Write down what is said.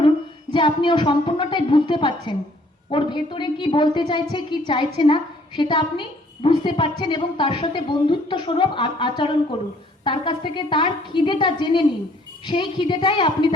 যে আপনি ও সম্পূর্ণটাই বুঝতে পারছেন, ওর ভেতরে কি বলতে চাইছে কি চাইছে না সেটা আপনি বুঝতে পারছেন এবং তার সাথে বন্ধুত্ব স্বরূপ আচরণ করুন। তার কাছ থেকে তার খিদেটা জেনে নিন, সেই খিদেটাই আপনি।